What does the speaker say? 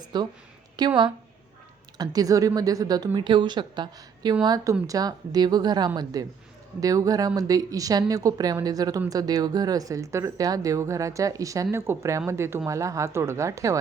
असतो किंवा तिजोरीमध्ये सुद्धा तुम्ही ठेवू शकता किंवा तुमच्या देवघरामध्ये ईशान्य कोपऱ्यामध्ये जर तुमचं देवघर असेल तर त्या देवघराच्या ईशान्य कोपऱ्यामध्ये तुम्हाला हा तोडगा ठेवायचा.